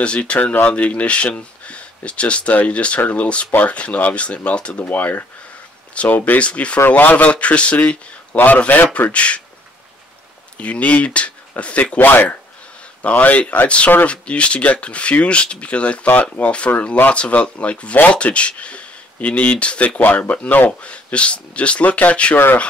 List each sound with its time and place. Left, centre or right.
0.0 s speech: left
4.9 s a man's voice: left
10.6 s speech: left
12.1 s a man's voice: left
20.8 s speech: left